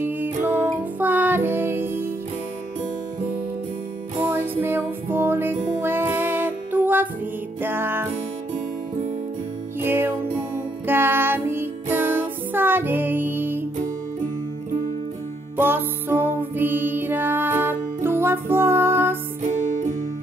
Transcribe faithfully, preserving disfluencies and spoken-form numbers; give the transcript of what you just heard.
Louvarei, pois meu fôlego é tua vida, e eu nunca me cansarei. Posso ouvir a tua voz.